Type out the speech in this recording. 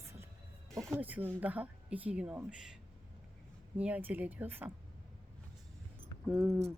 Okul açılalı daha 2 gün olmuş. Niye acele ediyorsam.